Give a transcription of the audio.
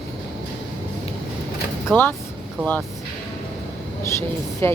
Клас, клас. 60.